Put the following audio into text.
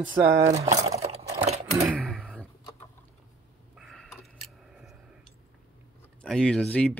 Inside, I use a Z.